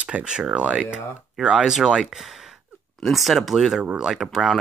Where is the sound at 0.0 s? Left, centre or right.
Centre.